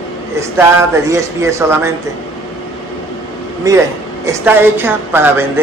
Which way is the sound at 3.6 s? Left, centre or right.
Centre.